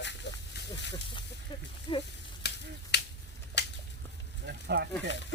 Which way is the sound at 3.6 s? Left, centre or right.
Left.